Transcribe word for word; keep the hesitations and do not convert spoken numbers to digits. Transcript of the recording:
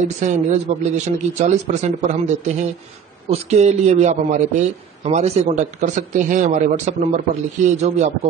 हैं नीरज पब्लिकेशन की चालीस परसेंट पर हम देते हैं, उसके लिए भी आप हमारे पे हमारे से कांटेक्ट कर सकते हैं। हमारे व्हाट्सएप नंबर पर लिखिए जो भी आपको।